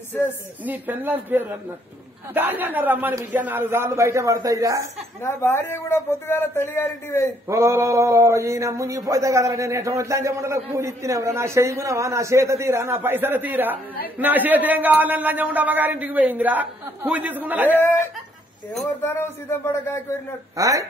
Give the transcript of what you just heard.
నీ పెళ్ళని పేరు అన్నట్టు దాన్ని అన్న రమ్మని బిడ్డ, 4 సార్లు బయట పడతాయిరా. నా భార్య కూడా పొద్దుగాల తల్లిగారింటికి పోయింది. ఈయన మునిగిపోతే కదరా, నేను ఎటువంటి లంచం ఉండదు కూలి ఇచ్చినవరా, నా చెయ్యుకున్నావా, నా చేత తీరా, నా పైసలు తీరా, నా చేత ఏం కావాలని లంచం ఉండి అమ్మగారింటికి పోయిందిరా, కూలి తీసుకున్నా. ఏమవుతానో సీతంపడ కాకి.